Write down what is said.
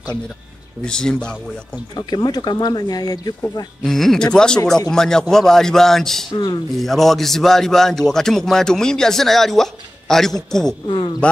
Kamera ku bizimbe awo yakoma. Okay, emmotoka mwamanya yagikuba? Tetwasobola kumanya kuba baali bangi. Abawagizi baali bangi wakati mu kumanya nti omuyimbi azze naye aliwa ali ku kkubo.